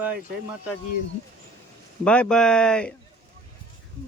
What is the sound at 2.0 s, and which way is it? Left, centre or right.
Speech, centre.